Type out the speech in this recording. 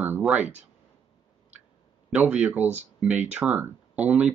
Right. No vehicles may turn. Only